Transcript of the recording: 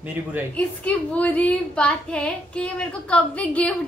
मेरी बुराई। इसकी बुरी बात है कि ये मेरे को कभी गिफ्ट।